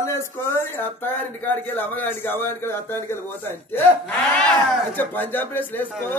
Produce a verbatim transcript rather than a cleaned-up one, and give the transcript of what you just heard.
వేసుకో అత్తగారింటి కాడికి వెళ్ళి అమ్మగారికి అమ్మగారికి వెళ్ళి అత్తగారికి వెళ్ళి పోతా అంటే మంచిగా పంజాబ్ డ్రెస్ వేసుకో.